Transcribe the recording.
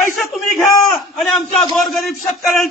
पैसे तुम्ही घ्या आणि आमच्या गोरगरीब शेतकऱ्यांचे.